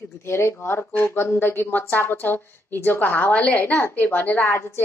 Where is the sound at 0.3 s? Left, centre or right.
Left.